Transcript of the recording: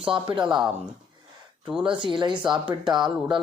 சாப்பிடலாம். துளசி இலை சாப்பிட்டால் உடல்.